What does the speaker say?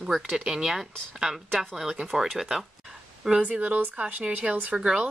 Worked it in yet. I'm definitely looking forward to it though. Rosie Little's Cautionary Tales for Girls.